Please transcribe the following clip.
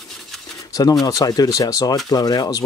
So normally I'd say do this outside, blow it out as well.